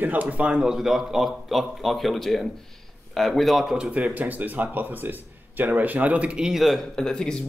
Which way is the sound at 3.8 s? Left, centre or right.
Centre.